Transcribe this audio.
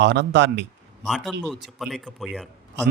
ఆనందాన్ని మాటల్లో చెప్పలేకపోయారు.